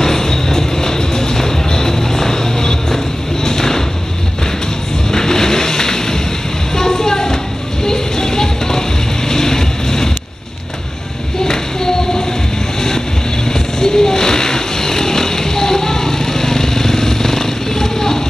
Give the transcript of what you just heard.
さあ、試合結構しびれ。